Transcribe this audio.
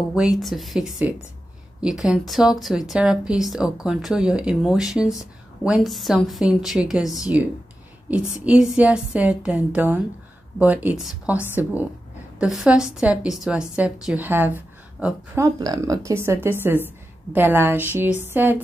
Way to fix it. You can talk to a therapist or control your emotions when something triggers you. It's easier said than done, but it's possible. The first step is to accept you have a problem. Okay, so this is Bella. She said.